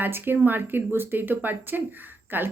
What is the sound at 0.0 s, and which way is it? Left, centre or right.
Speech, right.